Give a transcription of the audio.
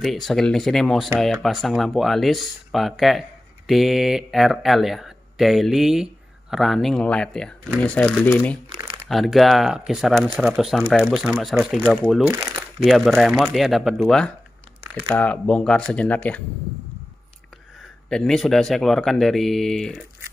Di sekeliling sini mau saya pasang lampu alis pakai DRL ya, Daily Running Light ya. Ini saya beli ini harga kisaran seratusan ribu sampai 130. Dia beremote ya, dapat dua. Kita bongkar sejenak ya. Dan ini sudah saya keluarkan dari